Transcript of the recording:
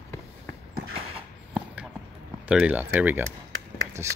30 love. Here we go. Just